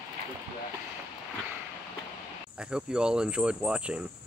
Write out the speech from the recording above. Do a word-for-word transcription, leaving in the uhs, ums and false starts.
I hope you all enjoyed watching.